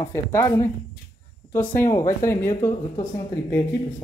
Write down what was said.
Afetaram, né? Eu tô sem o... Vai tremer, eu tô sem o tripé aqui, pessoal.